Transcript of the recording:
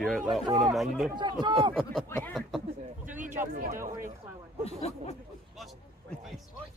That one, Amanda. Do your job for you, don't worry, Chloe.